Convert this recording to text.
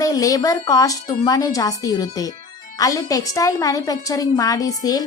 Labour cost ತುಂಬಾನೇ ಜಾಸ್ತಿ ಇರುತ್ತೆ. ಅಲ್ಲಿ ಟೆಕ್ಸ್ಟೈಲ್ ಮ್ಯಾನುಫ್ಯಾಕ್ಚರಿಂಗ್ ಮಾಡಿ ಸೇಲ್.